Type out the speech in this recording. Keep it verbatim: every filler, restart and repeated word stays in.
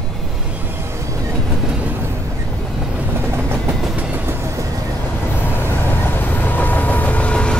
(no speech)